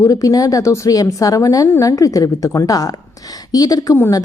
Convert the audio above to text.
உறுப்பினர் Datuk Seri M Saravanan நன்றி தெரிவித்துக் கொண்டார். இதற்கு முன்னதாக.